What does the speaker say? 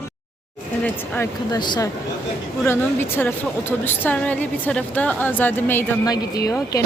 Evet arkadaşlar, buranın bir tarafı otobüs terminali, bir tarafı da Azadi Meydanı'na gidiyor.